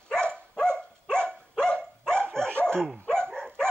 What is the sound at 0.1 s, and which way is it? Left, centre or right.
Dog, centre.